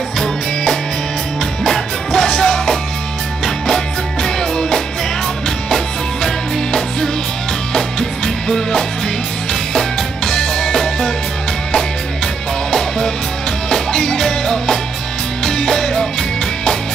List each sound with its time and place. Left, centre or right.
1.7 s music: centre
6.2 s music: centre
13.7 s music: centre